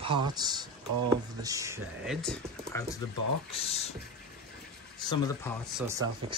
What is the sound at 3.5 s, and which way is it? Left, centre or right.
Speech, centre.